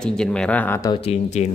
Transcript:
Cincin merah atau cincin